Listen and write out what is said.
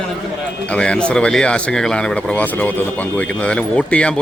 അതെ, അൻസർ വലിയ ആശങ്കകളാണ് ഇവിടെ പ്രവാസ ലോകത്ത് നിന്ന് പങ്കുവയ്ക്കുന്നത്. ഏതായാലും വോട്ട് ചെയ്യാൻ.